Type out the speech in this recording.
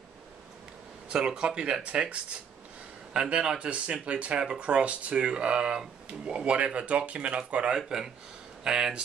So it'll copy that text, and then I just simply tab across to whatever document I've got open and